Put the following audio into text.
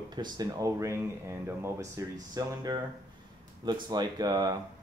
Piston O-ring and a MOBA series cylinder. Looks like.